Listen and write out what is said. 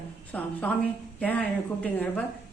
சுவாமி ஏன் என்னை கூப்பிட்டீங்கிறப்ப.